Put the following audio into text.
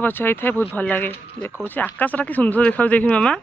ଗଛ ହେଇଥାଏ, ବହୁତ ଭଲ ଲାଗେ। ଦେଖାଉଛି ଆକାଶଟା କି ସୁନ୍ଦର ଦେଖାଯାଉଛି, ଦେଖିନି ମାମା।